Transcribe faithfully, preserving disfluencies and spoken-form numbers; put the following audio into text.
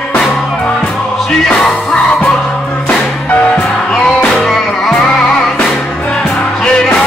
See, I promise, Lord, that I said.